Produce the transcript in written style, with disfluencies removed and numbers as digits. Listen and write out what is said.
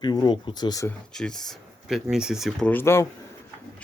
Півроку це все, чи 5 місяців прождав.